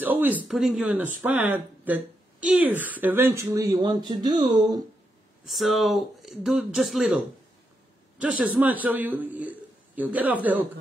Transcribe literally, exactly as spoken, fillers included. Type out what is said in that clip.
Always putting you in a spot that if eventually you want to do, so do just little, just as much so you, you, you get off the hook.